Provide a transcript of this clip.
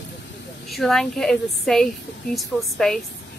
Sri Lanka is a safe, beautiful space.